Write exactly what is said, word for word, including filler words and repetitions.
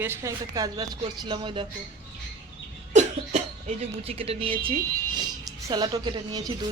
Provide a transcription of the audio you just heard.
বেশ খানিকটা কাজ বাজ করছিলাম। ওই দেখো, এই যে গুচি কেটে নিয়েছি, স্যালাডও কেটে নিয়েছি। দু।